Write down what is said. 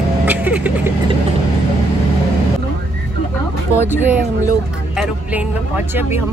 पहुंच गए हम लोग, एरोप्लेन में पहुंचे। अभी हम।